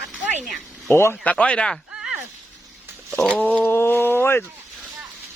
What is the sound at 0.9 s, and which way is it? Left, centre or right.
Speech, left.